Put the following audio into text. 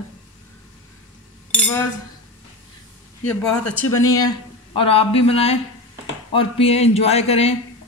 बस ये बहुत अच्छी बनी है और आप भी बनाएं और पिए, एंजॉय करें।